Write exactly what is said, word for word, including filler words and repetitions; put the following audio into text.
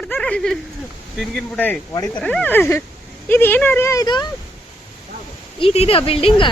ತಿನ್ಗಿನ್ ಬಿಡ ಹೊಡಿತಾರೆ. ಇದು ಏನಾರ್ಯ ಇದು? ಇದು ಇದು ಬಿಲ್ಡಿಂಗ್.